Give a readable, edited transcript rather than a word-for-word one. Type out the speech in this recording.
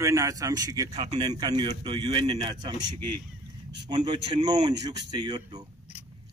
ན་ཙམ་ཞིག་གི་ཁག་ནན་མཁན་ཡོད་དོ། UN ན་ཙམ་ཞིག་གི་དཔོན་པོ་ཆེན་མོ་བཞུགས་ཏེ་ཡོད་དོ།